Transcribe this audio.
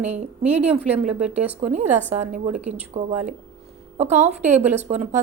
Medium ఫ్లేమ్లో పెట్టేసుకొని రసాన్ని ఉడికించుకోవాలి. ఒక half table spoon.